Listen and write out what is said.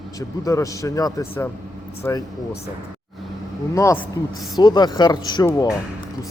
Чи буде розчинятися цей осад? У нас тут сода харчова.